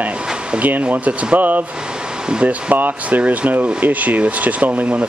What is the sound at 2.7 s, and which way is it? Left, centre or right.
Speech, right.